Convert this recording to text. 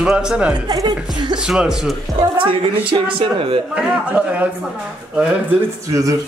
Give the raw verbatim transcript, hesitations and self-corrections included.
Su versene hadi. Evet. Su ver su. Ya ben Terini çeksene be. Bayağı acıdım sana. Ayakları titriyor, dur.